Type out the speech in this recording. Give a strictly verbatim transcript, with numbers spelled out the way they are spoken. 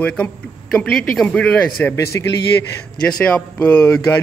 Completely computerise है। Basically ये जैसे आप गाड़ी।